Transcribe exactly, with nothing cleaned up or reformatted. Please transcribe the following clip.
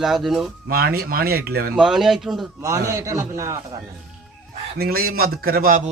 എല്ലാത്തിനും. മാണി മാണിയായിട്ടില്ലേ അവൻ? മാണിയായിട്ടുണ്ട്. മാണിയായിട്ടാണ് പിന്നെ ആട്ടക്കാരനായി. നിങ്ങൾ ഈ മധുക്കര ബാബു.